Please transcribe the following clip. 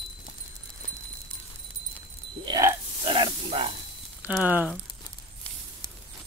చలాడుతుందా?